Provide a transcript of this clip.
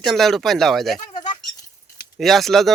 त्यांना एवढं पाणी लावायचं आहे. हे असला.